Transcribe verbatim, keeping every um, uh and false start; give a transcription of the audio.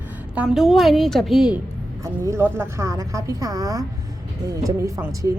ตามด้วยนี่จ้ะพี่ อันนี้ลดราคานะคะพี่คะ นี่จะมีสองชิ้น